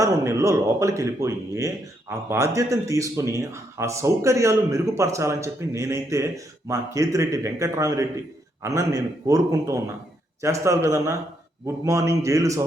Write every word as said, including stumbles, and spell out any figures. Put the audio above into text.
రెండు నెలల్లో లోపలికి వెళ్ళిపోయి ఆ బాధ్యతను తీసుకుని ఆ సౌకర్యాలు మెరుగుపరచాలని చెప్పి నేనైతే మా కేతిరెడ్డి వెంకటరామిరెడ్డి అన్నని నేను కోరుకుంటూ ఉన్నా. చేస్తావు కదన్నా? Good morning jail.